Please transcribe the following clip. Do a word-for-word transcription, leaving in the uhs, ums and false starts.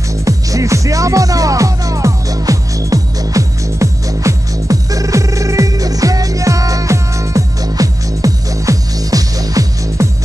Ci siamo o no? Risveglia!